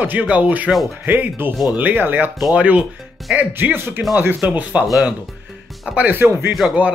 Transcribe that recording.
Ronaldinho Gaúcho é o rei do rolê aleatório, é disso que nós estamos falando. Apareceu um vídeo agora.